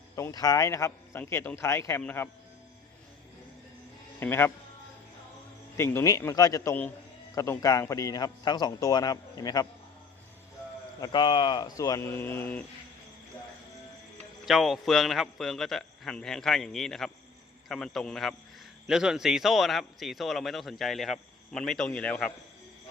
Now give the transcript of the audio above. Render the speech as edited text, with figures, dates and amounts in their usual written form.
ตรงท้ายนะครับ สังเกตตรงท้ายแคมนะครับ เห็นไหมครับ ติ่งตรงนี้มันก็จะตรงกับตรงกลางพอดีนะครับ ทั้งสองตัวนะครับ เห็นไหมครับ แล้วก็ส่วน เจ้าเฟืองนะครับ เฟืองก็จะหันไปข้างๆอย่างนี้นะครับ ถ้ามันตรงนะครับ แล้วส่วนสีโซ่นะครับ สีโซ่เราไม่ต้องสนใจเลยครับ มันไม่ตรงอยู่แล้วครับ